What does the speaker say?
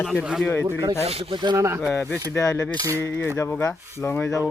আজকের ভিডিও এই তুরি থাক, বেশি দেওয়া হলে বেশি ই হয়ে যাবো গা, লং হয়ে যাবো।